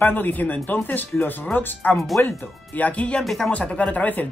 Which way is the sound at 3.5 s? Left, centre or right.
Left.